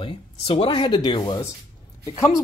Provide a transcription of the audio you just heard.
So what I had to do was, it comes